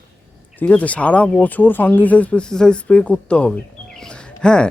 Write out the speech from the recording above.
ঠিক আছে, সারা বছর fungicide pesticide spray করতে হবে। হ্যাঁ।